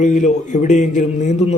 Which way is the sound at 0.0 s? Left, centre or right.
Left.